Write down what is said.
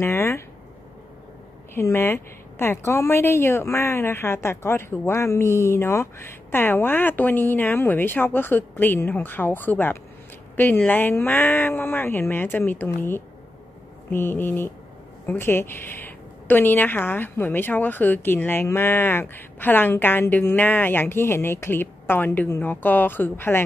นะ เห็นไหมแต่ก็ไม่ได้เยอะมากนะคะ แต่ก็ถือว่ามีเนาะแต่ว่าตัวนี้นะหมวยไม่ชอบก็คือกลิ่นของเขาคือแบบกลิ่นแรงมากมากๆเห็นไหมจะมีตรงนี้ นี่นี่นี่โอเค ตัวนี้นะคะ หมวยไม่ชอบก็คือกลิ่นแรงมาก พลังการดึงหน้าอย่างที่เห็นในคลิปตอนดึงเนาะก็คือพลัง